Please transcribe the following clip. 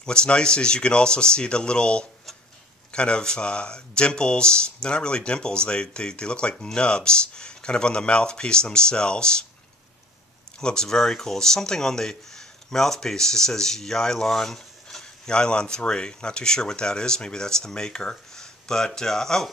What's nice is you can also see the little kind of dimples. They're not really dimples. They look like nubs kind of on the mouthpiece themselves. Looks very cool. Something on the mouthpiece. It says Yilon 3. Not too sure what that is. Maybe that's the maker. But, oh,